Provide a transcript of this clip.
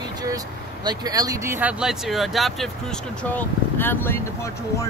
Features like your LED headlights, your adaptive cruise control, and lane departure warning.